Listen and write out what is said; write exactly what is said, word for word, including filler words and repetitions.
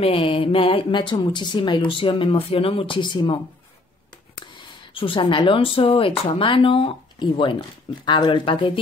Me, me ha, me ha hecho muchísima ilusión, me emocionó muchísimo. Susana Alonso, hecho a mano, y bueno, abro el paquetito.